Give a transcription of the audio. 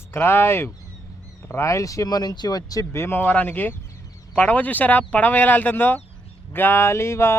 Subscribe. Rayalaseema నుంచి వచ్చి భీమవరానికి పడవ చూసారా? పడవ ఎలా వెళ్తుందో. గాలివా.